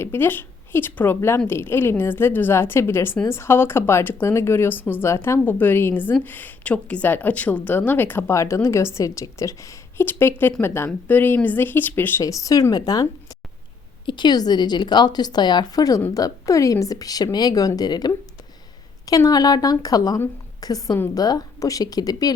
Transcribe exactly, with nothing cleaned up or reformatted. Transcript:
Hiç problem değil. Elinizle düzeltebilirsiniz. Hava kabarcıklarını görüyorsunuz zaten. Bu böreğinizin çok güzel açıldığını ve kabardığını gösterecektir. Hiç bekletmeden, böreğimize hiçbir şey sürmeden iki yüz derecelik alt üst ayar fırında böreğimizi pişirmeye gönderelim. Kenarlardan kalan kısımda bu şekilde bir